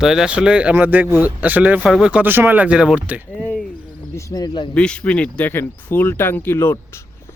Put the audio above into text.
তো এটা আসলে আমরা দেখবো আসলে ফারুক ভাই কত সময় লাগছে এটা ভরতে? এই 20 মিনিট লাগে। 20 মিনিট। দেখেন ফুল ট্যাঙ্কি লোড।